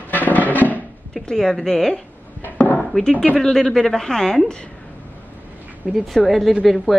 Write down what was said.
Particularly over there. We did give it a little bit of a hand. We did a little bit of work.